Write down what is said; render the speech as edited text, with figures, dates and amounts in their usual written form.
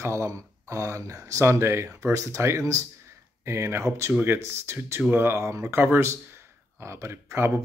Column on Sunday versus the Titans, and I hope Tua recovers, but it probably.